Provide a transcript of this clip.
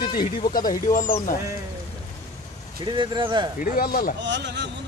ಹಿಡಿಬೇಕಾದ ಹಿಡಿವಲ್ಲ ಅವನ್ನ. ಹಿಡಿದೈತ್ರಿ ಅದ. ಹಿಡಿವಲ್ಲ.